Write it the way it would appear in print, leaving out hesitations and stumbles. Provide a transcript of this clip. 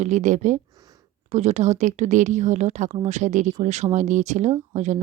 দেবে। পুজোটা হতে একটু দেরি হলো, ঠাকুরমশাই দেরি করে সময় দিয়েছিল, ওই জন্য।